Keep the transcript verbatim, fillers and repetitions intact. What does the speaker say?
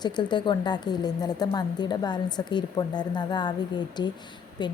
ഉച്ചക്കലത്തേക്ക് ഉണ്ടാക്കിയില്ല. ഇന്നലത്തെ മന്തിയുടെ ബാലൻസൊക്കെ ഇരിപ്പുണ്ടായിരുന്നു, അത് ആവി കയറ്റി. പിന്നെ.